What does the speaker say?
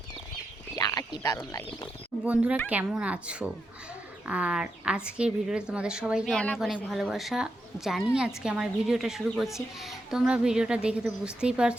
কি দারুণ লাগে। বন্ধুরা কেমন আছো? আর আজকের ভিডিওতে তোমাদের সবাইকে অনেক অনেক ভালোবাসা জানিয়ে আজকে আমার ভিডিওটা শুরু করছি। তোমরা ভিডিওটা দেখে তো বুঝতেই পারছো।